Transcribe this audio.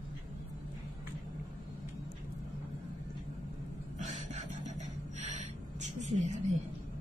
ချစ်စရာလေး။